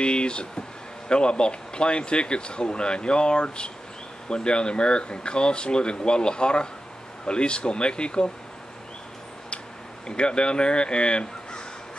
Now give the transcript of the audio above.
And hell, I bought plane tickets, the whole 9 yards. Went down to the American consulate in Guadalajara, Jalisco, Mexico, and got down there and